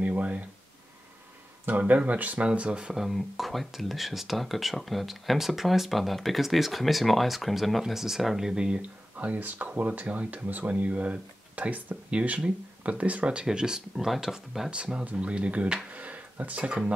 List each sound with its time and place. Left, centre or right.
0.0 s speech: right
1.7 s speech: right
2.9 s speech: centre
9.1 s speech: right
13.5 s speech: centre
14.7 s speech: right